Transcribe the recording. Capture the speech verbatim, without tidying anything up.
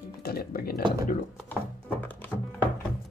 Kita lihat bagian dalamnya dulu.